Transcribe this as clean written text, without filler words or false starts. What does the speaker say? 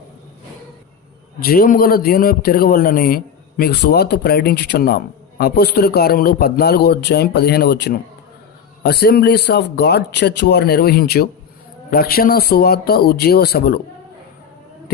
జీవము గల దేవుని వైపు తిరగవలనని మీకు సువార్త ప్రకటించుచున్నాం. అపోస్తుల కార్యములు 14వ అధ్యాయం 15వ వచనం. Assemblies of God church వారు నిర్వహించు రక్షణ సువార్త ఉజ్జీవ సభలు.